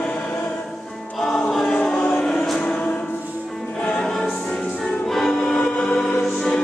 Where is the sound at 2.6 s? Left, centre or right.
Centre.